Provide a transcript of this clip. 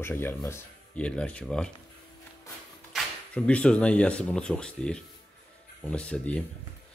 Xoşa gəlməz yerlər ki var. Şimdi bir sözlə yiyəsi bunu çox istəyir. Bunu sizə deyim.